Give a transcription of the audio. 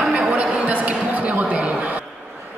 Oder in das gebuchte Hotel.